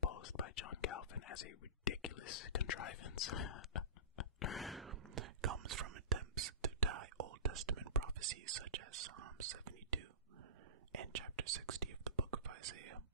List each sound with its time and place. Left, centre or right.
0.0 s whispering: left
4.9 s whispering: right